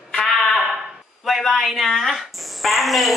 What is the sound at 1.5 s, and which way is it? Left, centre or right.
A woman's voice, centre.